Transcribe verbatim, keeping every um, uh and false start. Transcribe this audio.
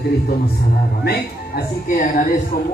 Cristo nos ha dado. Amén. Así que agradezco mucho.